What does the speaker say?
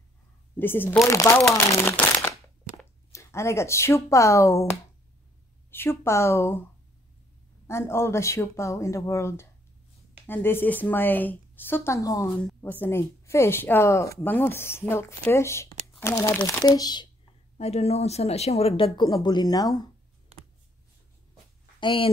This is boy bawang. And I got siopao. Siopao. And all the siopao in the world. And this is my sotanghon. What's the name? Fish. Bangus. Milk fish. And another fish. I don't know unsa na siya. Murag dagko nga bulinaw. And